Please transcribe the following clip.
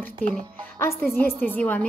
Tine. Astăzi este ziua mea.